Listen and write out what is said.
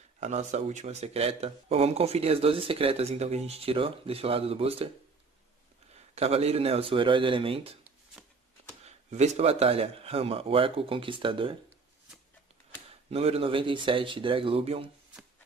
A nossa última secreta. Bom, vamos conferir as 12 secretas então que a gente tirou desse lado do booster. Cavaleiro Nelson, o Herói do Elemento. Vespa Batalha, Rama, o Arco Conquistador. Número 97, Draglubion.